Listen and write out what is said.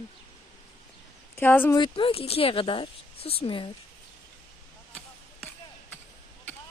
Kazım uyutmuyor ki 2'ye kadar. Susmuyor.